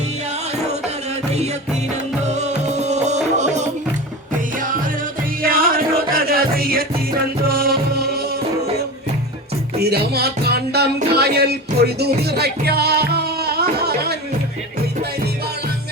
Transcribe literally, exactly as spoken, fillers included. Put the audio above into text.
തെയ്യാരോ തക തെയ്യത്തിനെന്തോ, തെയ്യാരോ തെയ്യാരോ തക തെയ്യത്തിനെന്തോ. ചിത്തിരമാർത്താണ്ഡം കായൽ കൊയ്തു നിറയ്ക്കാൻ. കൊയ്ത്തരി.